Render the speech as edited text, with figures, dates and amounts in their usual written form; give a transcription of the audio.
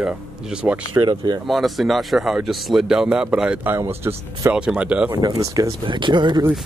Go. You just walk straight up here. I'm honestly not sure how I just slid down that, but I almost just fell to my death. Went down this guy's backyard really